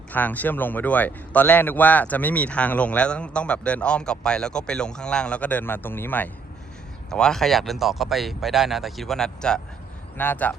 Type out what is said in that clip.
ทางเชื่อมลงมาด้วย ตอนแรกนึกว่าจะไม่มีทางลงแล้วต้องแบบเดินอ้อมกลับไป แล้วก็ไปลงข้างล่างแล้วก็เดินมาตรงนี้ใหม่ แต่ว่าใครอยากเดินต่อก็ไปได้นะ แต่คิดว่านัดจะ น่าจะ